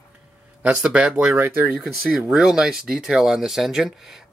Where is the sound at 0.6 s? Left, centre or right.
Centre.